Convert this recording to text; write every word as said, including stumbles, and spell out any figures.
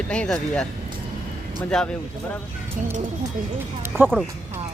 નહીં થતી યાર, મજા આવે એવું છે, બરાબર. ખોકડું.